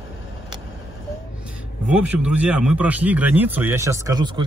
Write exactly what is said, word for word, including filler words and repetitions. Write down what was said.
В общем, друзья, мы прошли границу. Я сейчас скажу, сколько.